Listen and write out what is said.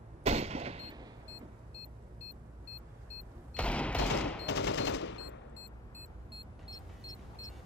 (no speech)